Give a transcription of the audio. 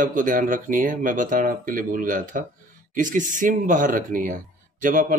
आपको ध्यान रखनी है, मैं बताना आपके लिए भूल गया था कि इसकी सिम बाहर रखनी है। जब आप।